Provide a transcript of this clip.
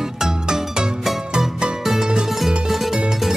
(no speech)